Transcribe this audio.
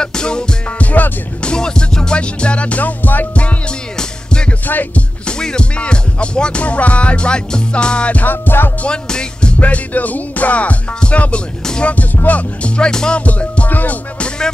Two, drugging to a situation that I don't like being in. Niggas hate, cause we the men. I park my ride right beside, hopped out one deep, ready to hoorah. Stumbling, drunk as fuck, straight mumbling. Dude, remember.